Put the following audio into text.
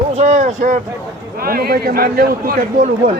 શું છે શેઠ? મનુભાઈ કે મારે લેવું, તું કે બોલું બોલ.